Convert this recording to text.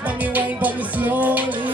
Mommy wine for me slowly.